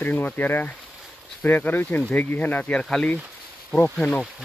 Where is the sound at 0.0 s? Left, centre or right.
Left.